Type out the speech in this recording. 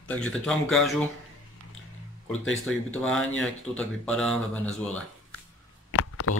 Takže teď vám ukážu, kolik tady stojí ubytování a jak to tak vypadá ve Venezuele. Tohle.